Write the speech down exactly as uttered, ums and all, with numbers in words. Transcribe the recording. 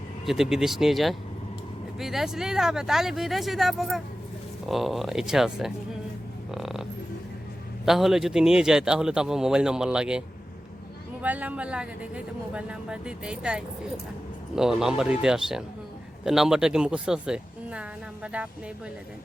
যদি বিদেশ নিয়ে যায়? বিদেশ নিয়ে যাবে তাহলে বিদেশে যাবো গা। ও, ইচ্ছা আছে। ও, তাহলে যদি নিয়ে যায় তাহলে তো আপনার মোবাইল নাম্বার লাগে। মোবাইল নাম্বার লাগে দেখেই তো মোবাইল নাম্বার দিতেই তাই। ও, নাম্বার দিতে আসছেন। তা নাম্বারটা কি মুখস্থ আছে? না, নাম্বারটা আপনিই বলে দেন।